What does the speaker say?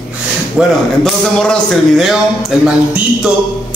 Bueno, entonces, morros, el video, el maldito.